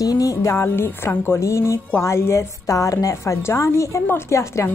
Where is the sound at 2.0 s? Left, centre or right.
Left.